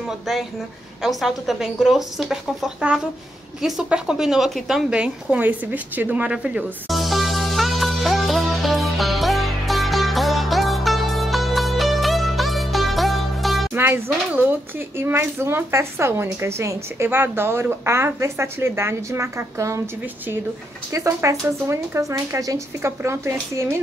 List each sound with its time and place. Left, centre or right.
1.0 s a woman's voice: centre
6.9 s music: centre
13.7 s speech: right
20.9 s speech: right
22.8 s speech: right